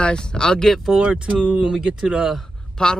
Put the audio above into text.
Guys, I'll get forward to when we get to the pothole.